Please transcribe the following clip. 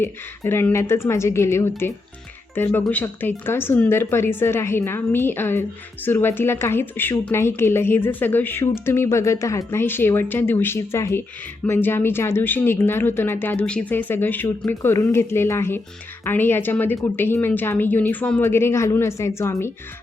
रडण्यातच माझे गेले होते. तर बघू शकता, इतका सुंदर परिसर आहे ना. मी सुरुवातीला काहीच शूट नाही केलं. हे जे सगळं शूट तुम्ही बघत आहात ना, हे शेवटच्या दिवशीचं आहे. म्हणजे आम्ही ज्या दिवशी निघणार होतो ना, त्या दिवशीचं हे सगळं शूट मी करून घेतलेलं आहे. आणि याच्यामध्ये कुठेही म्हणजे आम्ही युनिफॉर्म वगैरे घालून असायचो आम्ही.